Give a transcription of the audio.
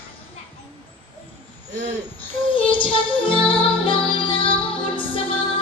ให้ฉันงามดังนางบุษบา